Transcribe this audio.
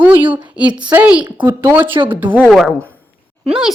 І цей куточок двору. Ну і